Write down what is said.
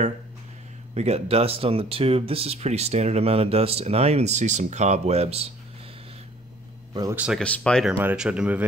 We got dust on the tube. This is pretty standard amount of dust, and I even see some cobwebs where it looks like a spider might have tried to move in.